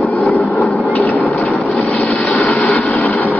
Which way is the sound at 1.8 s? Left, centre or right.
Left.